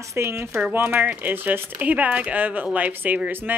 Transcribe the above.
Last thing for Walmart is just a bag of Lifesavers.